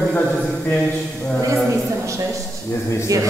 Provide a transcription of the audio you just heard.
Widać, jest ich 5. Jest miejsce na 6. Jest miejsce.